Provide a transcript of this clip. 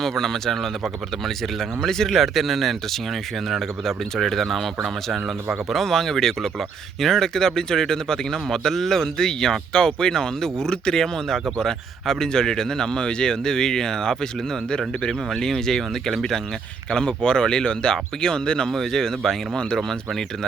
இப்போ நம்ம சேனல் வந்து பார்க்க போகிறது மல்லி சீரியல் தாங்க. மல்லி சீரியல் அடுத்து என்னென்ன இன்ட்ரெஸ்டிங்கான விஷயம் வந்து நடக்க போகுது அப்படின்னு சொல்லிட்டு தான் நாம இப்போ நம்ம சேனல் வந்து பார்க்க போகிறோம். வாங்க வீடியோக்குள்ளே போகலாம். என்ன நடக்குது அப்படின்னு சொல்லிட்டு வந்து பார்த்தீங்கன்னா, முதல்ல வந்து என் அக்காவை போய் நான் வந்து உரு தெரியாமல் வந்து ஆக்க போகிறேன் அப்படின்னு சொல்லிட்டு வந்து நம்ம விஜய் வந்து ஆஃபீஸ்லேருந்து வந்து ரெண்டு பேருமே மல்லியும் விஜய் வந்து கிளம்பிட்டாங்க. கிளம்ப போகிற வழியில் வந்து அப்போக்கே வந்து நம்ம விஜய் வந்து பயங்கரமாக வந்து ரொமான்ஸ் பண்ணிட்டு இருந்தார்.